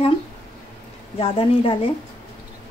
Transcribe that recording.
हम ज़्यादा नहीं डालें।